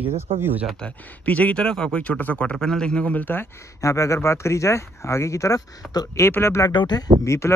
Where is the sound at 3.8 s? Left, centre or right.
Left.